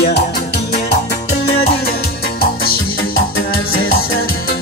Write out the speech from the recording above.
야, 야, 야, 지루한 세상.